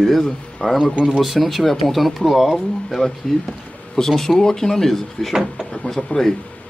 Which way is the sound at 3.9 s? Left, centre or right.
Centre.